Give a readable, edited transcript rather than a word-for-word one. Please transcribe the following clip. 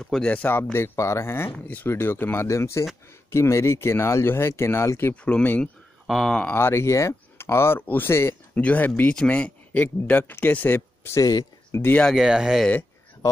को जैसा आप देख पा रहे हैं इस वीडियो के माध्यम से कि मेरी केनाल जो है, केनाल की फ्लूमिंग आ रही है और उसे जो है बीच में एक डक्ट के शेप से दिया गया है।